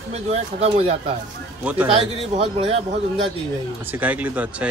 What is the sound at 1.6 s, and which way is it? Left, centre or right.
Speech, centre.